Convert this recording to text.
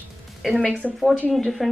In a mix of 14 different